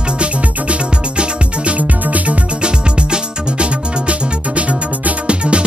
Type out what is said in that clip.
(no speech)